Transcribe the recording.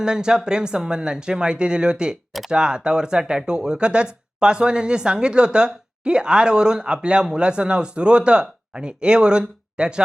प्रेमसंबंधांची माहिती दिली होती. त्याच्या हातावरचा टॅटू ओळखतच पासवान यांनी सांगितलं होतं की आर वरून आपल्या मुलाचं नाव सुरू होतं आणि ए वरून त्याच्या.